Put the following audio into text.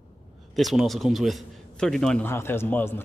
This one also comes with 39,500 miles on the